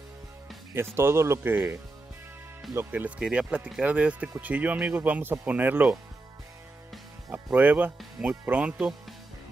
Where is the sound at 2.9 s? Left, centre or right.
Centre.